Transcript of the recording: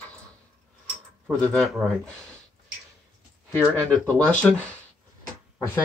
For the Ventwright. Here endeth the lesson. I thank